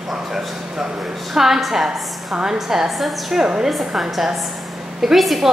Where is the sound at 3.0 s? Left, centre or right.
Centre.